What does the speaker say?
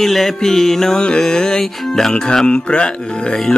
แลพี่น้องเอ๋ย ดังคำพระเอ่ย